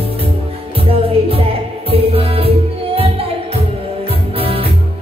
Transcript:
Đời đẹp vì tiếng em cười.